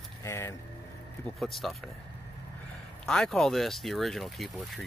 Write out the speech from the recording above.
And people put stuff in it. I call this the original Keepla tree